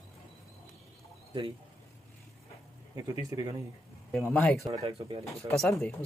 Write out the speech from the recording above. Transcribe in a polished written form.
130 रुपये का नहीं। मामा है 100 थोड़ा 142 रुपये। कसम दे।